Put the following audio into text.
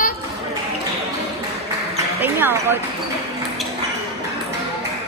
Tingnan ako.